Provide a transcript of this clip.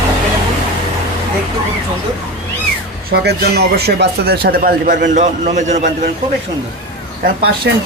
দেখতে খুবই সুন্দর, শখের জন্য অবশ্যই বাচ্চাদের সাথে পালতে পারবেন, লোমের জন্য পালতে পারবেন, খুবই সুন্দর। কারণ পার্সেন্ট।